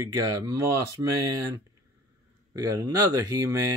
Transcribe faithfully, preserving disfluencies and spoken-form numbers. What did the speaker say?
We got Moss Man. We got another He-Man.